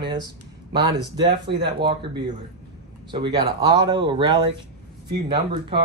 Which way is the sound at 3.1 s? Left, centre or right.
Centre.